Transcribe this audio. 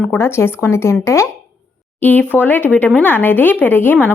కూడా చేసుకొని తింటే ఈ ఫోలేట్ విటమిన్ అనేది పెరిగి మనకు.